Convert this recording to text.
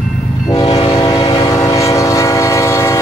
(no speech)